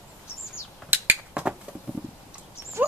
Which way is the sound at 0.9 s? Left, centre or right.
Right.